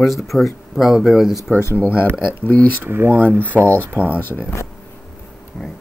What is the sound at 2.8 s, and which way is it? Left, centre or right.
Speech, right.